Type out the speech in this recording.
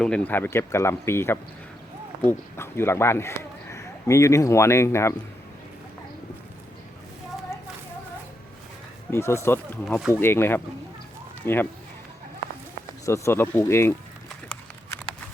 ลุงเด่นพาไปเก็บกะหล่ำปีครับ ปลูกอยู่หลังบ้าน มีอยู่นี่หัวหนึ่งนะครับ นี่สดๆของเราปลูกเองเลยครับ นี่ครับ สดๆเราปลูกเอง